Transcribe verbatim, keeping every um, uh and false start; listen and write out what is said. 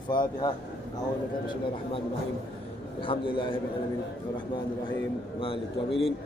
Fatihah. A'udzu billahi bismillahirrahmanirrahim. Alhamdulillahirabbil alamin. Arrahmanirrahim. Maliki yaumiddin.